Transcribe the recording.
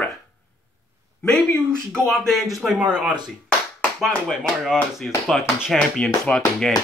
Maybe you should go out there and just play Mario Odyssey. By the way, Mario Odyssey is a fucking champion's fucking game.